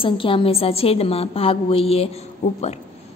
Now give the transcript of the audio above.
સંખ્યા હંમેશા છેદમાં, ભાગ હોય એ ઉપર.